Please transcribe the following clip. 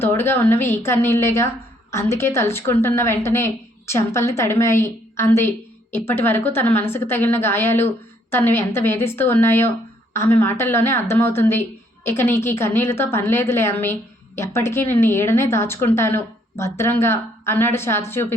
తోడుగా ఉన్నవి ఈ కన్నీళ్ళేగా, అందుకే తలుచుకుంటున్న వెంటనే చెంపల్ని తడిమాయి అంది. ఇప్పటి వరకు తన మనసుకు తగిలిన గాయాలు తనని ఎంత వేధిస్తూ ఉన్నాయో ఆమె మాటల్లోనే అర్థమవుతుంది. ఇక నీకు ఈ కన్నీళ్ళతో పనిలేదులే అమ్మి, ఎప్పటికీ నిన్ను ఏడనే దాచుకుంటాను భద్రంగా అన్నాడు ఛాతి చూపి.